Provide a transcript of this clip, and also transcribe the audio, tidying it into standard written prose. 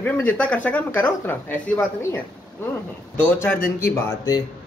मैं जितना कर सका मैं करा उतना, ऐसी बात नहीं है। 2-4 दिन की बात है।